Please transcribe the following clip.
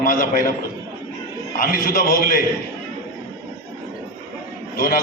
माझा पहिला प्रश्न. आम्ही सुद्धा भोगले. दोन.